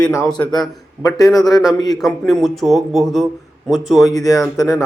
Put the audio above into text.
ನಾವು ಸಹಿತ. ಬಟ್ ಏನಂದರೆ ನಮಗೆ ಈ ಕಂಪ್ನಿ ಮುಚ್ಚಿ ಹೋಗಬಹುದು, ಮುಚ್ಚಿ ಹೋಗಿದೆ ಅಂತಲೇ.